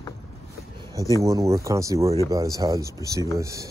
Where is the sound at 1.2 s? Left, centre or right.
Centre.